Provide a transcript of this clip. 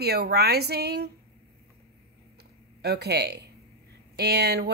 Rising. Okay. And what